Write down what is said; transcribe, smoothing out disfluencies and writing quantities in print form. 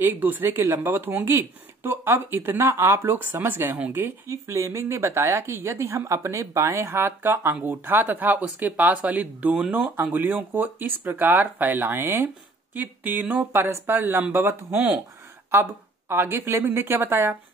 एक दूसरे के लंबवत होंगी। तो अब इतना आप लोग समझ गए होंगे कि फ्लेमिंग ने बताया कि यदि हम अपने बाएं हाथ का अंगूठा तथा उसके पास वाली दोनों अंगुलियों को इस प्रकार फैलाएं कि तीनों परस्पर लंबवत हों। अब आगे फ्लेमिंग ने क्या बताया?